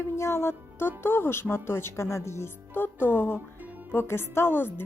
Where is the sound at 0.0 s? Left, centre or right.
Left.